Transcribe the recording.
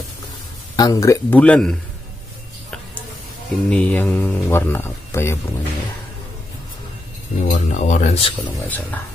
Anggrek bulan. Ini yang warna apa ya bunganya ya? Ini warna orange kalau nggak salah.